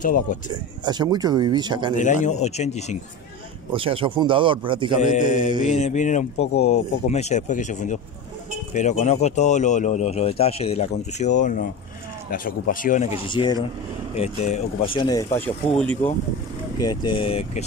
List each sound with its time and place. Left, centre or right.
0.0 s speech: left
0.8 s speech: centre
2.0 s speech: left
3.7 s speech: right
5.1 s speech: left
13.3 s speech: centre
16.8 s speech: centre